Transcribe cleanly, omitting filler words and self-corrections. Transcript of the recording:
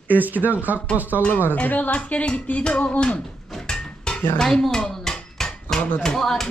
Eskiden kartpostallı vardı. Erol askere gittiydi, o onun. Yani Dayımın oğlunun. Anladım. O.